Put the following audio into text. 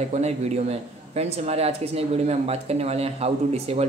एक नई वीडियो में। फ्रेंड्स, हमारे आज की इस नई वीडियो में हम बात करने वाले हैं how to disable.